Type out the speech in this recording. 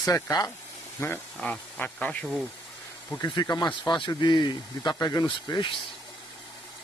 Secar, né, a caixa, porque fica mais fácil de estar pegando os peixes.